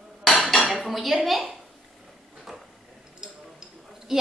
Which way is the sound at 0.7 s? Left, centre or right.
Centre.